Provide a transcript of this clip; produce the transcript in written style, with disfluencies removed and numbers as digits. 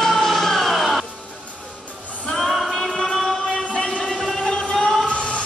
さあ、みんなの応援選手に届いてますよ。